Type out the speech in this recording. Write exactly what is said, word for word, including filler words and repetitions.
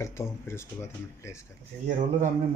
करता हूँ, फिर उसके बाद हम प्लेस करते हैं। ये रोलर हमने।